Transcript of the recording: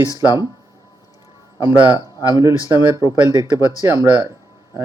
ইসলাম, আমরা আমিনুল ইসলামের প্রোফাইল দেখতে পাচ্ছি। আমরা।